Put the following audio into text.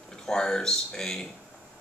Requires a